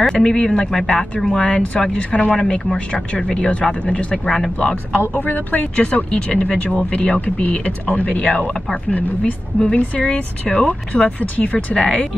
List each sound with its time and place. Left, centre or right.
0.1 s speech: centre
1.5 s speech: left
5.1 s speech: left
9.2 s speech: centre